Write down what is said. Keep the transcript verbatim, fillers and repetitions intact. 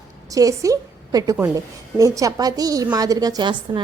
చేసి పెట్టుకోండి. నేను చపాతీ ఈ మాదిరిగా చేస్తున్నాను.